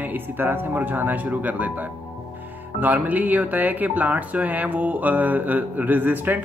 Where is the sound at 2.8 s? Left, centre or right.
Right.